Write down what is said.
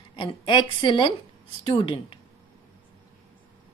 An excellent student.